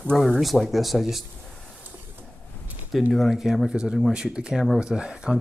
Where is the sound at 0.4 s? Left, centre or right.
Centre.